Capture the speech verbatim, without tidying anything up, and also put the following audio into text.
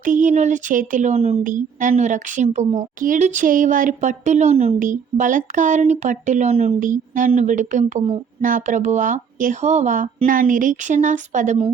భక్తిహీనుల చేతిలో నుండి నన్ను రక్షింపుము. కీడు చేయువారి పట్టులో నుండి, బలాత్కారుని పట్టులో నుండి నన్ను విడిపింపుము. నా ప్రభువా యెహోవా, నా నిరీక్షణాస్పదము.